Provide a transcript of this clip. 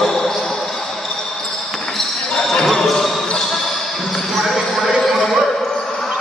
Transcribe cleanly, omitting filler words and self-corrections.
Back to Brooks. Corday going to work.